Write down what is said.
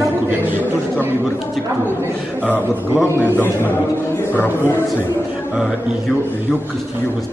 Вернее, то же самое и в архитектуре. А вот главное должно быть пропорции, ее легкость, ее.